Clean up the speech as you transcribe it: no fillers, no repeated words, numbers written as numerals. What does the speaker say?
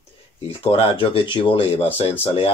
Il coraggio che ci voleva, senza le